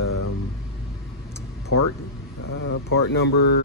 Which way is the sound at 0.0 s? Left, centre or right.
Left.